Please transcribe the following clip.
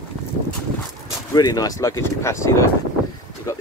Really nice luggage capacity, look. You've got